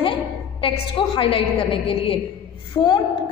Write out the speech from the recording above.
हैं टेक्स्ट को हाईलाइट करने के लिए। फॉन्ट।